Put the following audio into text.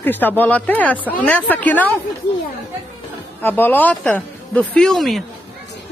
A bolota é essa. Nessa aqui não? Aqui, ó. A bolota do filme?